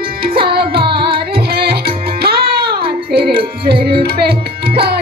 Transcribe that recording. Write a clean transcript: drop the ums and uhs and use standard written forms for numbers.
सवार है, हाँ तेरे सिर पे।